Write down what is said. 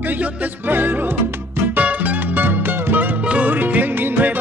Que yo te espero. Surge en mi nueva.